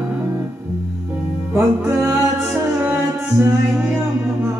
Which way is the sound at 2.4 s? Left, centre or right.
Right.